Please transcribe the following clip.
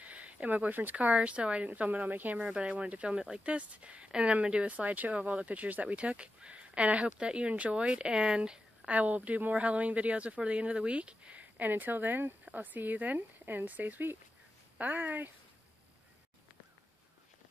in my boyfriend's car, so I didn't film it on my camera, but I wanted to film it like this. And then I'm going to do a slideshow of all the pictures that we took. And I hope that you enjoyed, and I will do more Halloween videos before the end of the week. And until then, I'll see you then, and stay sweet. Bye!